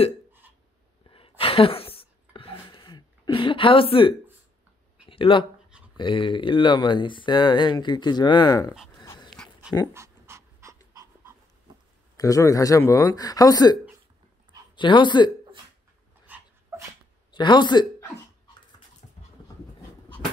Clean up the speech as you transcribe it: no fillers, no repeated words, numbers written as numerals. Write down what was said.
하우스. 하우스. 일로 와. 에이, 일로만 있어. 형 그렇게 좋아. 응? 자, 초롱이 다시 한번. 하우스. 자, 하우스. 자, 하우스.